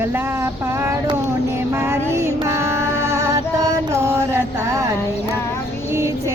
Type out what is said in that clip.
પગલા પાડો ને મારી માત, નોરતાની આવી છે.